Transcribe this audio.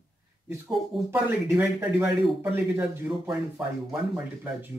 इसको ऊपर लेके डिवाइड का डिवाइड ऊपर लेके जाए 0.51 मल्टीप्लाई।